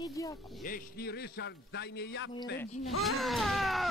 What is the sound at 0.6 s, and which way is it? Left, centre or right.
A man's voice, left.